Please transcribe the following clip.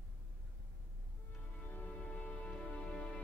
(no speech)